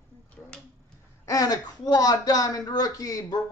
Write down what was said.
And a quad diamond rookie,